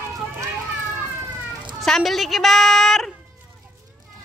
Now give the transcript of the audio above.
Sambil dikibar.